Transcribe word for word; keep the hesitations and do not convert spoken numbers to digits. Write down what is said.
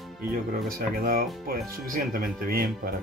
Y yo creo que se ha quedado pues suficientemente bien para